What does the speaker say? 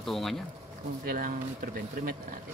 Tungan niya. Kung kailangan i-prevent, prevent na natin.